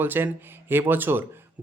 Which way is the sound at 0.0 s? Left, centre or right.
Right.